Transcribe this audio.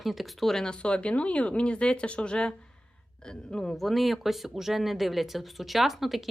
Текстури на собі. Ну і мені здається, що вже, ну, вони якось уже не дивляться сучасно такі.